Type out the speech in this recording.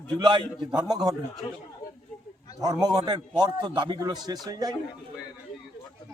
জুলাই যে ধর্মঘট হয়েছিল, ধর্মঘটের পর তো দাবিগুলো শেষ হয়ে যায়নি।